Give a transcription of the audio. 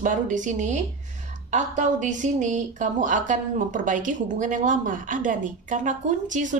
Baru di sini, atau di sini kamu akan memperbaiki hubungan yang lama. Ada nih, karena kunci sudah.